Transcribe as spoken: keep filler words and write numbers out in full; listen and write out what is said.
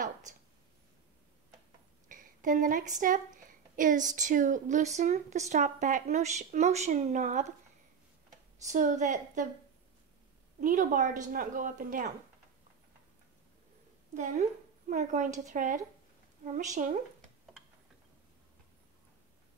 Belt. Then the next step is to loosen the stop back motion knob so that the needle bar does not go up and down. Then we're going to thread our machine.